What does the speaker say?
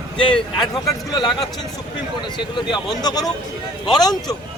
যে অ্যাডভোকেটসগুলো লাগাচ্ছেন সুপ্রিম কোর্টে, সেগুলো দেওয়া বন্ধ করুক। বরঞ্চ।